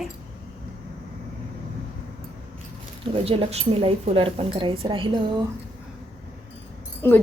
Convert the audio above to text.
गजलक्ष्मीलाही फुलं अर्पण करायचं राहिलं.